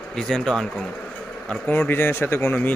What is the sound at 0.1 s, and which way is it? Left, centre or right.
Speech, centre.